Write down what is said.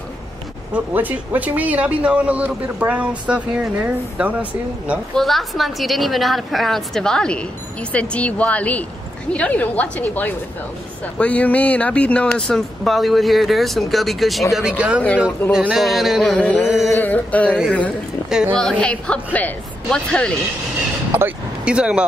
What you mean? I be knowing a little bit of brown stuff here and there. Don't I see it? No. Well, last month you didn't even know how to pronounce Diwali. You said Diwali. You don't even watch any Bollywood films. So. What do you mean? I be knowing some Bollywood here and there, some gubby gushy gubby gum. You know? Well, okay, pop quiz. What's Holi? Oh, you talking about